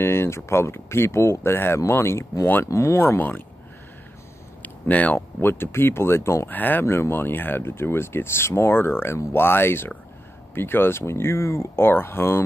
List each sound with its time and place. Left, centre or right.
0.0 s speech: left
3.2 s speech: left
4.6 s speech: left
6.5 s speech: left